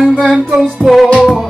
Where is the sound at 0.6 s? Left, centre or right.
Centre.